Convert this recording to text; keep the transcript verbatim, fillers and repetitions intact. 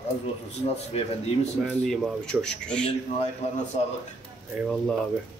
Razı olsun. Siz nasılsınız beyefendi? İyi misiniz? Ben de iyiyim abi, çok şükür. Öncelikle ayaklarına sağlık. Eyvallah abi.